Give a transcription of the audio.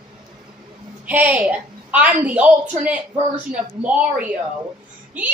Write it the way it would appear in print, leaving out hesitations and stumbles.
Hey, I'm the alternate version of Mario.